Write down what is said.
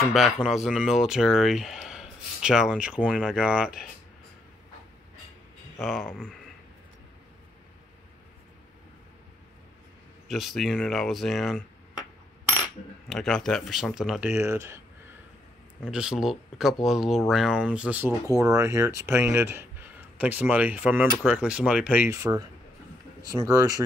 Back when I was in the military, challenge coin I got. Just the unit I was in. I got that for something I did. And just a couple of little rounds. This little quarter right here, it's painted. I think somebody, if I remember correctly, somebody paid for some groceries.